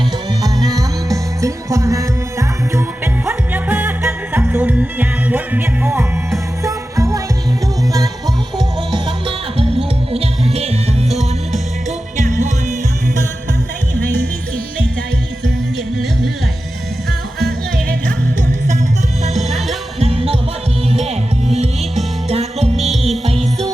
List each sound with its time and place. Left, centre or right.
0.4 s music: centre
3.2 s music: centre
8.5 s music: centre
11.1 s music: centre
12.1 s music: right
19.4 s music: centre
20.0 s music: right
22.3 s music: right
22.8 s music: centre
23.2 s music: right